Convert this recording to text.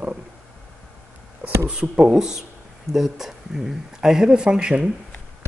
So suppose that I have a function.